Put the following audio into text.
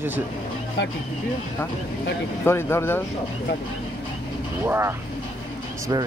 Is it? 30. Huh? 30. 30, 30, 30? 30. Wow. It's very